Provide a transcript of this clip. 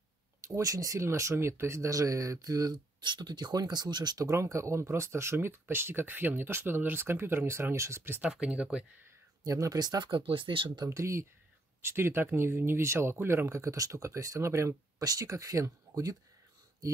Очень сильно шумит, то есть даже ты что-то тихонько слушаешь, что громко, он просто шумит почти как фен. Не то, что там даже с компьютером не сравнишь, с приставкой никакой. Ни одна приставка PlayStation там 3, 4 так не вещала кулером, как эта штука. То есть она прям почти как фен гудит.